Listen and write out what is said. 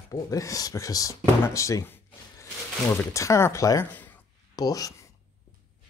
Bought this because I'm actually more of a guitar player, but